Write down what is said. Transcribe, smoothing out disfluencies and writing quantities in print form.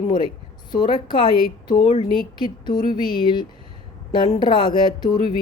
முறை: சுரைக்காயை தோல் நீக்கி துருவியில் நன்றாக துருவி.